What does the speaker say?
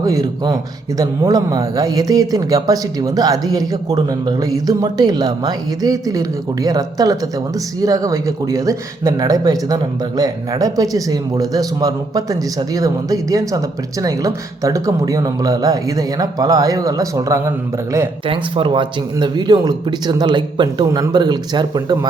இருக்கும். இதன் மூலமாக இதயத்தின் கெப்பாசிட்டி வந்து அதிகரிக்கக்கூடும் நண்பர்களே. இது மட்டும் இல்லாமல் இதயத்தில் இருக்கக்கூடிய ரத்த அழுத்தத்தை வந்து சீராக வைக்கக்கூடியது இந்த நடைப்பயிற்சி தான் நண்பர்களே. நடைப்பயிற்சி செய்யும் பொழுது சுமார் 35% வந்து இதயம் சார்ந்த பிரச்சனைகளும் தடுக்க முடியும் நம்மளால். இது ஏன்னா பல ஆய்வுகளில் சொல்கிறாங்க நண்பர்களே. Thanks for வாட்சிங். இந்த வீடியோ உங்களுக்கு பிடிச்சிருந்தால் லைக் பண்ணிட்டு உங்கள் நண்பர்களுக்கு ஷேர் பண்ணிட்டு.